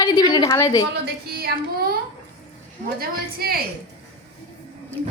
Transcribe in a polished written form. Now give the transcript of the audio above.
দিবি না, ঢালাই দে। বলো দেখি আম্মু, মজা হয়েছে?